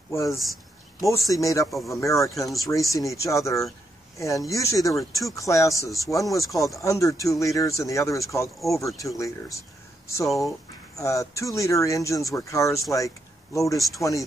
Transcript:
Was mostly made up of Americans racing each other, and usually there were two classes. One was called under 2 liters and the other was called over 2 liters. So 2-liter engines were cars like Lotus 20.